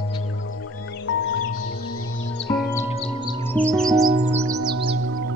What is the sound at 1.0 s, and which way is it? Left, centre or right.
Music, left.